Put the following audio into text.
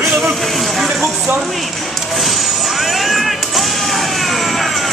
Mina byxor.